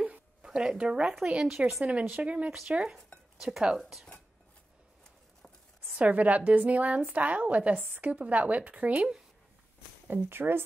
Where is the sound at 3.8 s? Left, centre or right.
Centre.